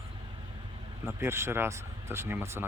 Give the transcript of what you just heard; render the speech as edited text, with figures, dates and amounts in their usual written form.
Na pierwszy raz też nie ma co.